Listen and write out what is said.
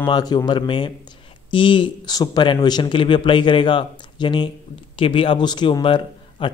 माह की उम्र में ई सुपरएनुएशन के लिए भी अप्लाई करेगा, यानी कि भी अब उसकी उम्र।